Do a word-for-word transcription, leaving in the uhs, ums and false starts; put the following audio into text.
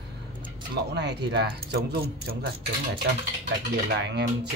Mẫu này thì là chống rung, chống giật, chống nhảy tâm, đặc biệt là anh em.